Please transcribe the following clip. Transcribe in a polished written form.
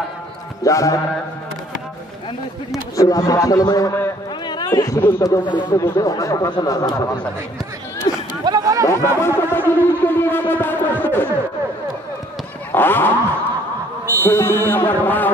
जा रहा है। शुरुआती क्षण में ऋषि उनका जो मिस्टेक हो गए वहां से थोड़ा सा नर्वस है। मौका बन सकता है के लिए यहाँ पर के लिए।